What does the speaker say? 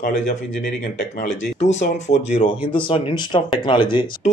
College of Engineering and Technology. 2740 Hindustan Institute of Technology.